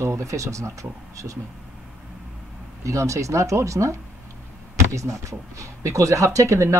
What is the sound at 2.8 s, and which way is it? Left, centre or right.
Speech, right.